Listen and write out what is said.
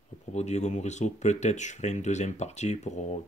À propos de Diego Murillo, peut-être je ferai une deuxième partie pour